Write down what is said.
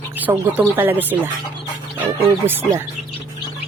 So, gutom talaga sila. Ubos na.